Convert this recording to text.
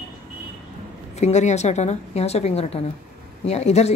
Finger यहाँ से हटाना, यहाँ से फिंगर हटाना, या इधर से।